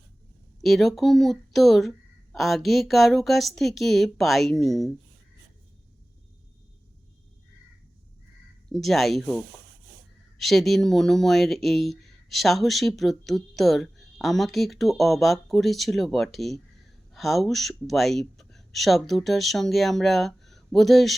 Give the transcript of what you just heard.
এরকম উত্তর আগে কারো কাছ থেকে পাইনি। যাই হোক, সেদিন মনোময়ের এই সাহসী প্রত্যুত্তর আমাকে একটু অবাক করেছিল বটে। হাউস ওয়াইফ শব্দটার সঙ্গে আমরা বোধহয়।